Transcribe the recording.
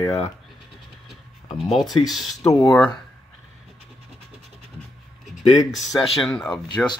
A multi-store big session of just